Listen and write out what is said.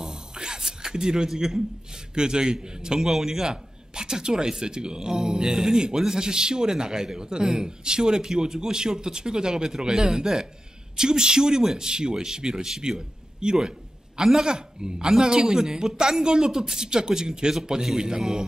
그래서 그 뒤로 지금 그 저기 전광훈이가 바짝 쫄아 있어요 지금. 네. 그러더니 원래 사실 10월에 나가야 되거든. 10월에 비워주고 10월부터 철거 작업에 들어가야 되는데 지금 10월이 뭐야? 10월, 11월, 12월, 1월 안 나가. 안 나가고 버티고 있네. 뭐 딴 걸로 또 트집 잡고 지금 계속 버티고 있다고.